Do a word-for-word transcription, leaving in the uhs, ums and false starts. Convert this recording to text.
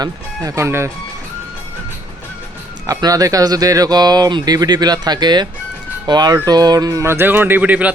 এখন আপনাদের কাছে যদি এরকম ডিভিডি প্লেয়ার থাকে, ওয়ালটন, মানে যে কোনো ডিভিডি প্লেয়ার।